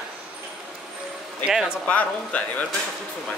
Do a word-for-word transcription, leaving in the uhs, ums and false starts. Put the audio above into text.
Ik zag een paar rondtijden, die waren best wel goed voor mij.